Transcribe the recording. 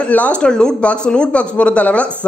லாஸ்ட்டாக loot box பொறுத்த அளவில்.